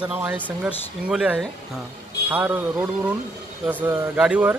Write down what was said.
नाव आहे संघर्ष इंगोले आहे. हा रोडवरून गाडीवर.